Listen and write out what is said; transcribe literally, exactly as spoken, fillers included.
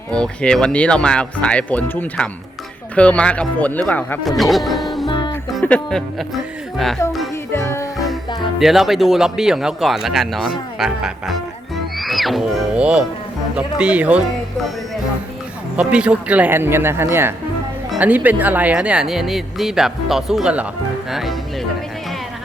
โอเค วันนี้เรามาสายฝนชุ่มฉ่ำเธอมากับฝนหรือเปล่าครับคนนี้ มากับฝน อ่ะ ตรงที่เดินตาก เดี๋ยวเราไปดูล็อบบี้ของเขาก่อนแล้วกันเนาะไปไปไปไปโอ้โหล็อบบี้เขา ตัวบริเวณล็อบบี้ของ ล็อบบี้เขา grand กันนะคะเนี่ย อันนี้เป็นอะไรคะเนี่ยนี่นี่นี่แบบต่อสู้กันเหรอฮะนิดนึงนะฮะ ไม่ใช่แอร์นะคะ